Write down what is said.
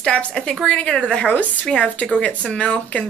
Steps. I think we're gonna get out of the house. We have to go get some milk and